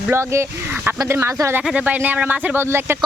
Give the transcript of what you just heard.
ব্লগে আপনাদের মাছ ধরা দেখাতে পারি না, আমরা মাছের বদলে একটা।